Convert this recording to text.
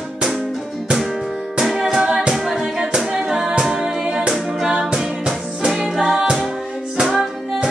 I got all I need when I got you and I. I look around me and it's a sweet life. Something.